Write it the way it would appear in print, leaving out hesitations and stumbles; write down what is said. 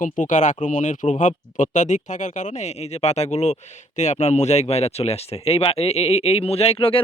পোকার আক্রমণের প্রভাব অত্যাধিক থাকার কারণে এই যে পাতাগুলোতে আপনার মোজাইক ভাইরাস চলে আসছে। এই মোজাইক রোগের।